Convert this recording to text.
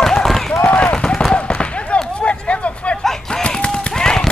Enzo, switch! Enzo, switch! Hey, King!